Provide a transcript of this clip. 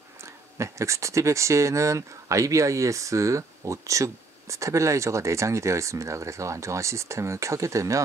네, XT-100C에는 IBIS 5축 stabilizer가 내장이 되어 있습니다. 그래서 안정화 시스템을 켜게 되면